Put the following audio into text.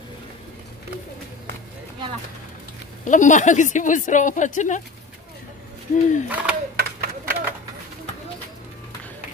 Lemah si Busro mah cenah.